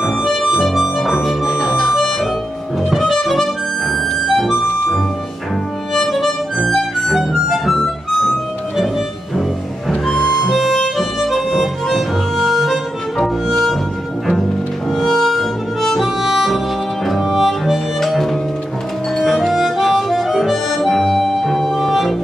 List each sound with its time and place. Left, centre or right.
0.2 s harmonica: centre
0.7 s harmonica: centre
1.8 s harmonica: centre
6.0 s harmonica: centre
7.4 s harmonica: centre
10.0 s harmonica: centre
14.9 s harmonica: centre
16.4 s music: centre
19.1 s harmonica: centre